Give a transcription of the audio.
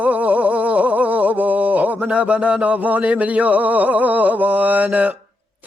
Min e bena navanê milyavan.